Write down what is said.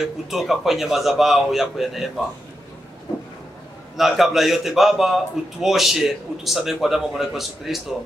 Kutoka kwenye madhabahu yako ya neema. Na kabla yote Baba, utuoshe, utusamehe kwa damu ya mwanao Yesu Kristo.